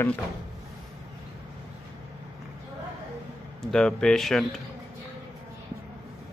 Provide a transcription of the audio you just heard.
The patient.